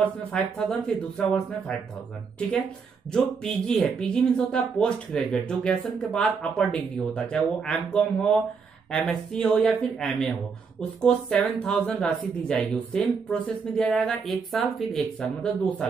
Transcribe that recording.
वर्ष में 5000, फिर दूसरा वर्ष में 5000, ठीक है। जो पीजी है, पीजी मीन्स होता है पोस्ट ग्रेजुएट, जो ग्रेजुएशन के बाद अपर डिग्री होता है, चाहे वो एमकॉम हो, एमएससी हो या फिर एमए हो, उसको 7000 राशि दी जाएगी। सेम प्रोसेस में दिया जाएगा, एक साल फिर एक साल, मतलब 2 साल।